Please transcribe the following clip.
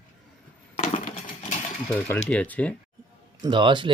இப்போ கழட்டியாச்சு. இந்த.